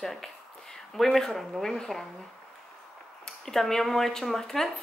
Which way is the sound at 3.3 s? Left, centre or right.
Centre.